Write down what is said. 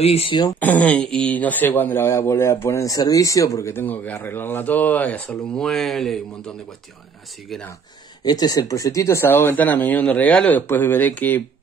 Servicio y no sé cuándo la voy a volver a poner en servicio porque tengo que arreglarla toda y hacerle un mueble y un montón de cuestiones. Así que nada, este es el proyectito, esas dos ventanas me vinieron de regalo. Después veré qué